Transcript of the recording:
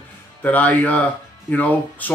that I, you know, saw.